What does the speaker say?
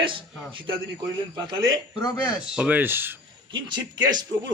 সীতা দেবী করিলেন পাতালে প্রবেশ। প্রবেশ। কিঞ্চিত কেশ প্রভুর।